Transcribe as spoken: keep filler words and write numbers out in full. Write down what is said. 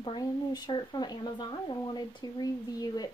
Brand new shirt from Amazon, and I wanted to review it.